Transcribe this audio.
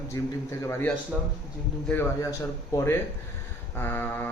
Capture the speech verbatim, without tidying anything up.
Gym team থেকে বাড়ি আসলাম। Gym team থেকে বাড়ি আসার পরে।